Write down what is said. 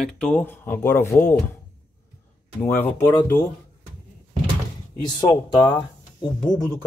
Conector, agora vou no evaporador e soltar o bulbo do